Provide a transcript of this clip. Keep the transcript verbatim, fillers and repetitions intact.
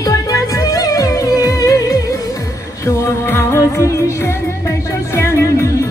断了情谊，说好今生白首相依。